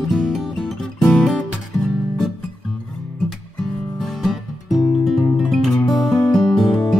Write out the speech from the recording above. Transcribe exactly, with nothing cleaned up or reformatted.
(no speech)